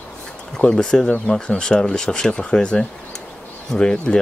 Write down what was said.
הכל בסדר, מקסימום אפשר לשפשף אחרי זה.